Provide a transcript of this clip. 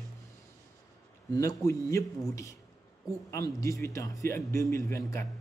Na ko ñëpp wuti. Ku am 18 ans fii ak 2024.